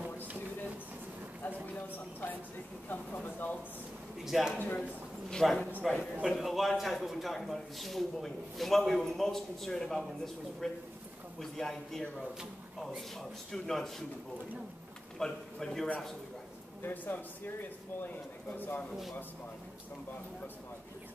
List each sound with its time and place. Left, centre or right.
0.0 s a sound: right
1.4 s a sound: left
3.3 s speech: left
4.2 s a man's voice: centre
5.3 s a man's voice: centre
15.1 s a man's voice: centre
16.8 s speech: left